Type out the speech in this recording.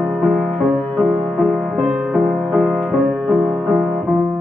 (no speech)